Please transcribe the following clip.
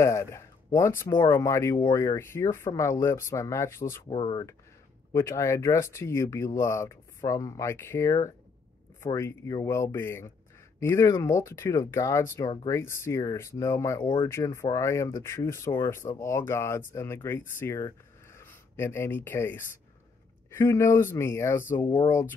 Once more, O mighty warrior, hear from my lips my matchless word, which I address to you, beloved, from my care for your well-being. Neither the multitude of gods nor great seers know my origin, for I am the true source of all gods and the great seer in any case. Who knows me as the world's